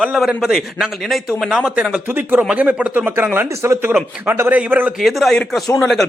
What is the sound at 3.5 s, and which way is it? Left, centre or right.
Speech, right.